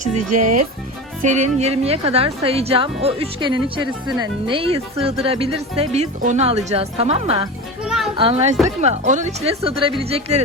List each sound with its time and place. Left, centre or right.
0.2 s speech: right
1.2 s a woman's voice: right
7.9 s children playing: centre
8.1 s a woman's voice: centre